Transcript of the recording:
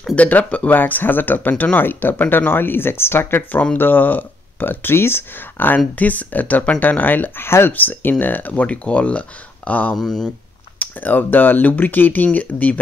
The Drep wax has a turpentine oil. Turpentine oil is extracted from the trees, and this turpentine oil helps in what you call the lubricating the